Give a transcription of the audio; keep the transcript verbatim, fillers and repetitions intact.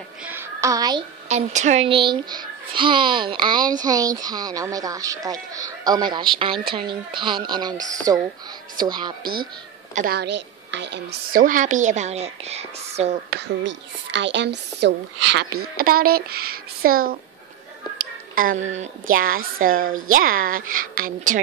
I am turning ten. I am turning ten. Oh my gosh. Like, oh my gosh. I'm turning ten and I'm so, so happy about it. I am so happy about it. So please, I am so happy about it. So, um, yeah, so yeah, I'm turning.